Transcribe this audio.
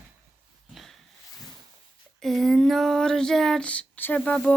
No, rozdzielać trzeba, bo.